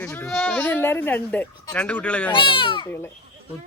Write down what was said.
ഇവരെല്ലാരും രണ്ട് രണ്ട് കുട്ടികളെ. കുട്ടികള്.